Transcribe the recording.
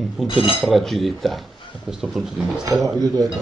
Un punto di fragilità da questo punto di vista.